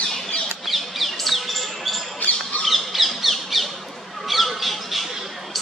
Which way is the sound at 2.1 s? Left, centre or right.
Left.